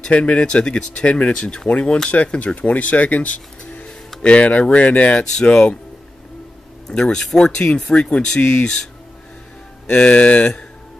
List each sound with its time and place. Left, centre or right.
0.1 s speech: left
1.4 s speech: centre
1.7 s speech: left
6.9 s speech: centre
9.8 s speech: left